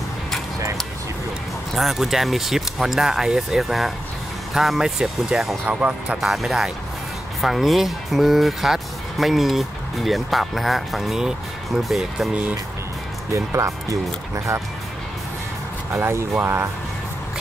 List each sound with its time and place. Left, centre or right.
1.7 s speech: centre
5.7 s speech: right
6.2 s speech: centre
13.3 s speech: right
16.0 s speech: right